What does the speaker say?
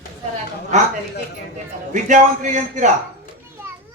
Sir, ಅದು ತನಿಖೆ ಕೇಳ್ಬೇಕಲ್ಲ. ವಿದ್ಯಾವಂತರಿಗೆ ಅಂತೀರಾ?